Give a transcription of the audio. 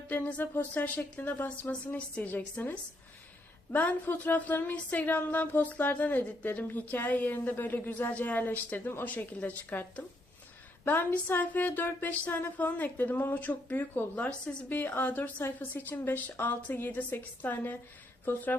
A4'lerinize poster şeklinde basmasını isteyeceksiniz. Ben fotoğraflarımı Instagram'dan postlardan editledim. Hikaye yerinde böyle güzelce yerleştirdim. O şekilde çıkarttım. Ben bir sayfaya 4-5 tane falan ekledim ama çok büyük oldular. Siz bir A4 sayfası için 5, 6, 7, 8 tane fotoğraf